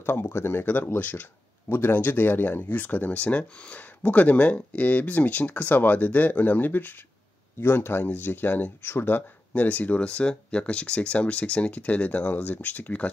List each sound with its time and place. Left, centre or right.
0.0 s speech: left
0.7 s speech: left